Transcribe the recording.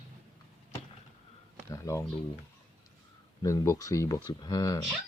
ลองดู1บวก4บวก15